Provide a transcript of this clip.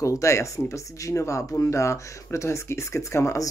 To je jasný, prostě džínová bunda, bude to hezký i s keckama a s